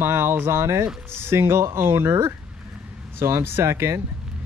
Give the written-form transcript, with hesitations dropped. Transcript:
Miles on it, single owner, so I'm second.